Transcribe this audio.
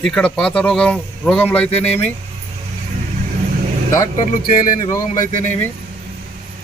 ఇక్కడ పాత రోగంలో అయితేనేమి, డాక్టర్లు చేయలేని రోగంలో అయితేనేమి.